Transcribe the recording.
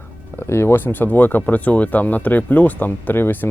І 82 працює там на 3, там 3.